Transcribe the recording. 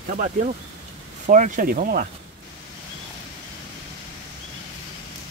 Tá batendo forte ali, vamos lá.